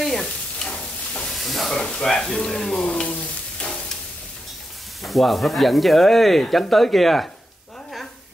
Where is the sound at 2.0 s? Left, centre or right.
Centre.